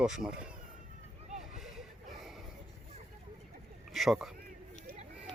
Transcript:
Koszmar. Szok.